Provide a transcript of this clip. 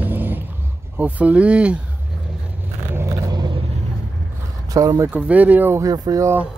Hopefully, try to make a video here for y'all.